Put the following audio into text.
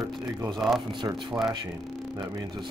It goes off and starts flashing. That means it's